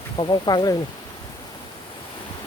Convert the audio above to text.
Păng păng păng lĕ ni.